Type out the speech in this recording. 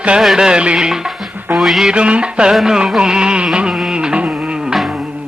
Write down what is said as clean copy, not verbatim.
കടലിൽ ഉയിരും തനുവും.